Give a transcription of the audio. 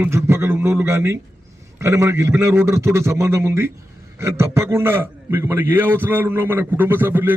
చుట్టుపక్కల ఉన్నోళ్ళు కానీ మనకి ఎల్బీనగర్ ఓటర్స్ తోటి సంబంధం ఉంది. కానీ తప్పకుండా మీకు మనకి ఏ అవసరాలు ఉన్నా మన కుటుంబ సభ్యులే.